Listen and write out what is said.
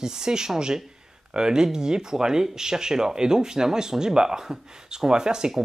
Qui s'échangeaient les billets pour aller chercher l'or. Et donc finalement, ils se sont dit, bah, ce qu'on va faire, c'est qu'on